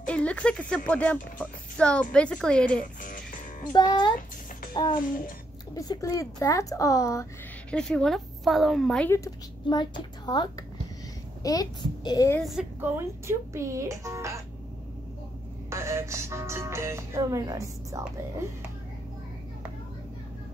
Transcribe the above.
It looks like a simple dimple, so basically it is. But basically that's all. And if you want to follow my YouTube, my TikTok, it is going to be, oh my god, stop it.